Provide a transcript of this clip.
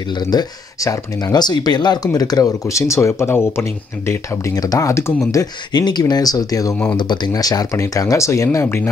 இருந்து ஷேர் பண்ணியிருந்தாங்க. ஸோ இப்போ எல்லாருக்கும் இருக்கிற ஒரு கொஷின், ஸோ எப்போ தான் ஓப்பனிங் டேட் அப்படிங்கிறது தான். அதுக்கும் வந்து இன்றைக்கி விநாயகர் சதுர்த்தி அதுவுமா வந்து பார்த்திங்கன்னா ஷேர் பண்ணியிருக்காங்க. ஸோ என்ன அப்படின்னா